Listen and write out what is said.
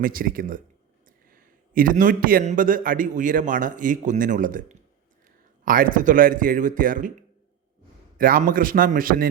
നിർമ്മിച്ചിരിക്കുന്നത്. 280 അടി ഉയരമാണ് ഈ കുന്നിനുള്ളത്. 1976 രാമകൃഷ്ണ മിഷനിൽ.